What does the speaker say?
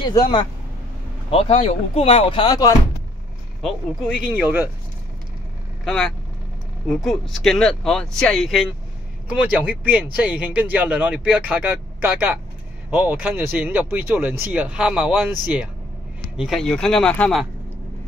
知道吗？哦，看看有五个吗？我看下关。哦，五个已经有个，看吗？五个 scan 了哦，下雨天跟我讲会变，下雨天更加冷哦，你不要卡嘎嘎嘎。哦，我看有些人家不会做冷气啊，哈马万血，你看有看到吗？哈马。